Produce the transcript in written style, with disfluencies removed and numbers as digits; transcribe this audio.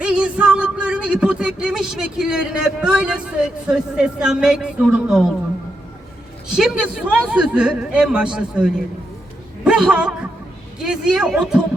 Ve insanlıklarını ipoteklemiş vekillerine böyle söz seslenmek zorunda oldu. Şimdi son sözü en başta söyleyelim. Bu halk Gezi'ye o